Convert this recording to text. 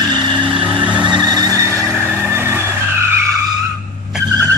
(no speech)